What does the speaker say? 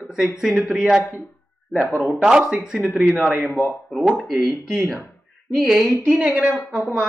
6 into 3 ആക്കി അല്ലെ? അപ്പൊ root of 6 into 3 എന്ന് പറയുമ്പോൾ റൂട്ട് 18 ആണ്. ഇനി 18 എങ്ങനെ നമുക്ക്?